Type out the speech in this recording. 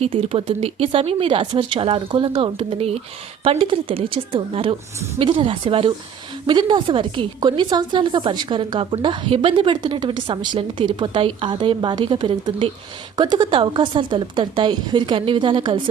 తీరిపోతుంది. ఈ సమయం మీ రాశివారు చాలా అనుకూలంగా ఉంటుందని పండితులు తెలియజేస్తూ ఉన్నారు. మిథున రాశివారు. మిథున రాశి వారికి కొన్ని సంవత్సరాలుగా పరిష్కారం కాకుండా ఇబ్బంది పెడుతున్నటువంటి సమస్యలన్నీ తీరిపోతాయి. ఆదాయం భారీగా పెరుగుతుంది. కొత్త కొత్త అవకాశాలు తలుపు తడతాయి. వీరికి అన్ని విధాలా కలిసి